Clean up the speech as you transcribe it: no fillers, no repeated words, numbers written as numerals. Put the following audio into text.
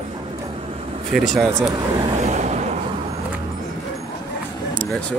फेरिसकेको छ। गाइस।